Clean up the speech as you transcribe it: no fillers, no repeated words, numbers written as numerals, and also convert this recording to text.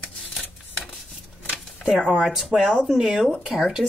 There are 12 new character